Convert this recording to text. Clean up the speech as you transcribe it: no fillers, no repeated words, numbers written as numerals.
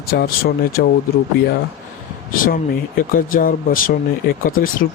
414 રૂપિયા, સમી 1231.